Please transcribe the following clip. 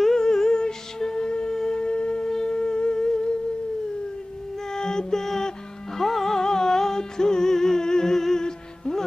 Ne de hatırladı.